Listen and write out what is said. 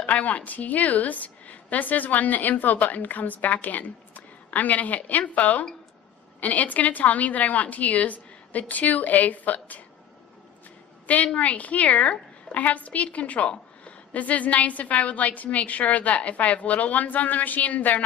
I want to use, this is when the info button comes back in. I'm going to hit info, and it's going to tell me that I want to use the 2A foot. Then right here, I have speed control. This is nice if I would like to make sure that if I have little ones on the machine, they're